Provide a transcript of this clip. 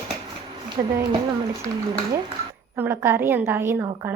അപ്പോൾ ഇത് കഴിഞ്ഞ് നമ്മൾ ചെയ്യേണ്ടത് നമ്മളെ കറി എന്തായി നോക്കണം.